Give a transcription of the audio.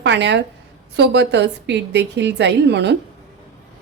पाण्यासोबतच पीठ देखील जाईल म्हणून.